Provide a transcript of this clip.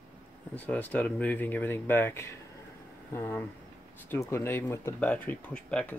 And so I started moving everything back. Still couldn't, even with the battery pushed back.